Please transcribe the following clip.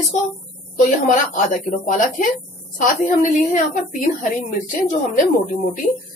इसको। तो ये हमारा आधा किलो पालक है। साथ ही हमने लिए है यहाँ पर 3 हरी मिर्चें जो हमने मोटी मोटी।